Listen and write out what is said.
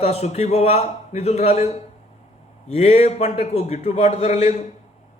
సుఖీభవ నిధులు రాలేదు. ఏ పంటకు గిట్టుబాటు ధర లేదు.